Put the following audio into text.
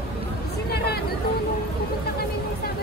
Sinarado to nung pumunta kami nung Sabado.